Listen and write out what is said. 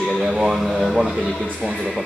Vannak egyébként szponzorok.